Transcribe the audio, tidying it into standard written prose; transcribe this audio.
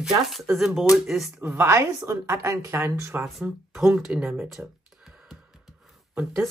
Das Symbol ist weiß und hat einen kleinen schwarzen Punkt in der Mitte. Und das